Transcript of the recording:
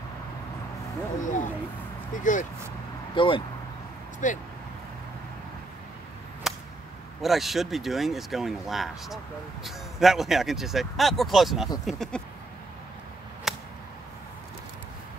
Oh, yeah. Be good. Go in. Spin. What I should be doing is going last. That way I can just say, ah, we're close enough.